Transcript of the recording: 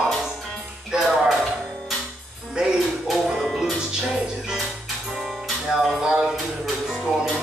That are made over the blues changes. Now, a lot of you have heard Stormy.